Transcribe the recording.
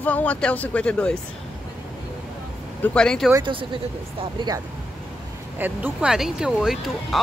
Vão até o 52. Do 48 ao 52, tá, obrigada. É do 48 ao